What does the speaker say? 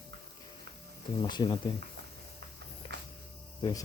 Ito yung machine natin. Ito yung